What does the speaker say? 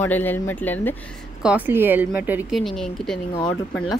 Model ஹெல்மெட்லேருந்து costly helmet வரைக்கும் நீங்கள் என்கிட்ட ஆர்டர் பண்ணலாம்.